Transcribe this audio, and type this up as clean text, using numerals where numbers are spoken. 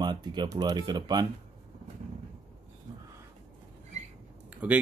30 hari ke depan. Oke.